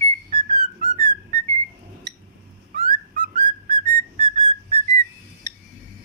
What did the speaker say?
(no speech)